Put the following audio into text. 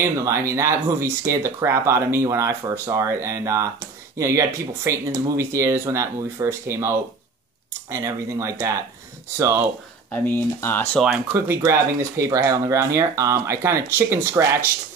Them. I mean, that movie scared the crap out of me when I first saw it. And, you know, you had people fainting in the movie theaters when that movie first came out and everything like that. So, I mean, so I'm quickly grabbing this paper I had on the ground here. I kind of chicken scratched.